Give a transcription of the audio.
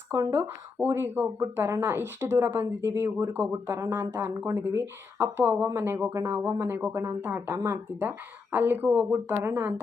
ಕೊಂಡು ಊರಿಗೆ ಹೋಗ್ಬಿಟ್ಟು ಬರೋಣ, ಇಷ್ಟು ದೂರ ಬಂದಿದ್ದೀವಿ, ಊರಿಗೆ ಹೋಗ್ಬಿಟ್ಟು ಬರೋಣ ಅಂತ ಅಂದ್ಕೊಂಡಿದ್ದೀವಿ. ಅಪ್ಪು ಅವ್ವ ಮನೆಗೆ ಹೋಗೋಣ, ಅವ್ವ ಮನೆಗೆ ಹೋಗೋಣ ಅಂತ ಹಠ ಮಾಡ್ತಿದ್ದ. ಅಲ್ಲಿಗೂ ಹೋಗ್ಬಿಟ್ಟು ಬರೋಣ ಅಂತ.